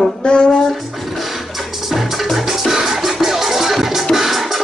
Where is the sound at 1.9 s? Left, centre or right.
Centre.